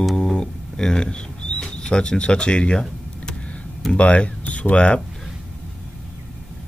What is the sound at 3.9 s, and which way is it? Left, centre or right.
Speech, left.